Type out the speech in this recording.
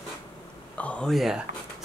Oh yeah.